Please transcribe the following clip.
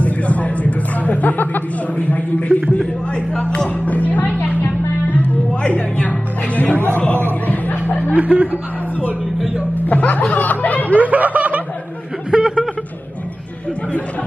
我爱他哦。喜欢洋洋吗？我爱洋洋，洋洋不错，他妈是我女朋友。